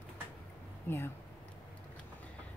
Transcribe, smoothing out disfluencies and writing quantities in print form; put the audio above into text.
Yeah.